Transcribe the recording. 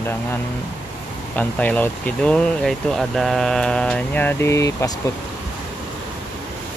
Pemandangan Pantai Laut Kidul, yaitu adanya di Pasput.